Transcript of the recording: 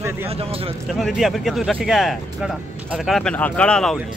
चश्मा दे दिया, फिर क्या तू रख के क्या है? कड़ा। अच्छा कड़ा पहन, हाँ कड़ा अलाउ नहीं है।